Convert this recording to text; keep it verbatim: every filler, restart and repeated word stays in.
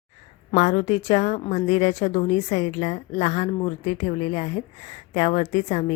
मारुतीच्या मंदिराच्या दोन्ही साईडला लहान मूर्ती ठेवलेल्या आहेत, त्यावरतीच आम्ही.